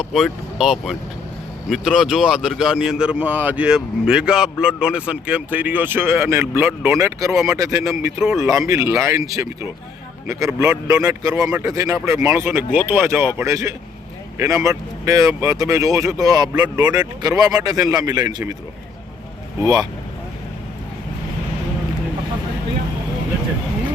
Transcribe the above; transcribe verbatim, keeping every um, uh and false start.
Point અ point. મિત્રો, જો આ દરગાહની અંદરમાં આજે mega blood donation camp થઈ રહ્યો છે અને બ્લડ ડોનેટ કરવા માટે થઈને મિત્રો લાંબી લાઈન છે મિત્રો. નકર બ્લડ ડોનેટ કરવા માટે થઈને આપણે માણસોને ગોતવા જવા પડે છે. એના માટે તમે જોવો છો તો આ બ્લડ ડોનેટ કરવા માટે થઈને લાંબી લાઈન છે મિત્રો. વાહ.